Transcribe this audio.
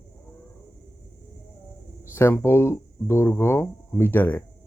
Sample দৈর্ঘ্য মিটারে।